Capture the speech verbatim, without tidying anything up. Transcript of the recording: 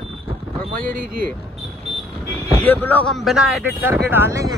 और मजे लीजिए। ये ब्लॉग हम बिना एडिट करके डालेंगे।